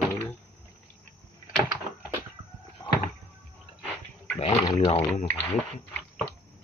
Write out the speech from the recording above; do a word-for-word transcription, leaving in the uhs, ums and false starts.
Bẻ mạnh rồi mà còn nứt.